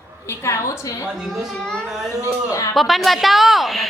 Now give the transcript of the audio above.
એક આવો છે. પપ્પાને બતાવો.